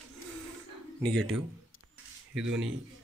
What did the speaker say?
Negative, हे दोन्ही.